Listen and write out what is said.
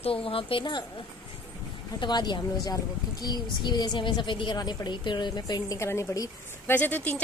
तो वहाँ पे ना हटवा दिया हमने उस जाल को, क्योंकि उसकी वजह से हमें सफ़ेदी करवानी पड़ी, फिर हमें पेंटिंग करानी पड़ी। वैसे तो 3-4।